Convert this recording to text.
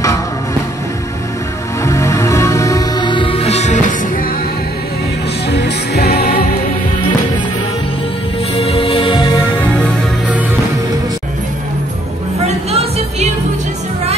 For those of you who just arrived.